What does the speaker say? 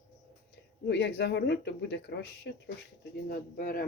Ну, як загорнуть, то буде краще. Трошки тоді надберемо.